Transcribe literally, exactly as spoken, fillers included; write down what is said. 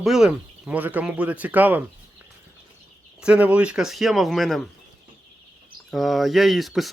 Робили, може, кому буде цікаво. Це невеличка схема в мене. Е, Я її списав.